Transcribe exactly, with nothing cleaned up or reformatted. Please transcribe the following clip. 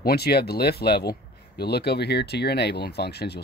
Once you have the lift level, you'll look over here to your enabling functions. You'll